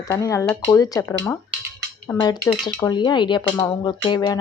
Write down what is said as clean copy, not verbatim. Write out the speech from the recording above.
தண்ணி நல்லா கொதிச்ச அப்புறமா நம்ம எடுத்து வச்சுருக்கோம் இல்லையா இடியாப்ப மாவு, உங்களுக்கு தேவையான.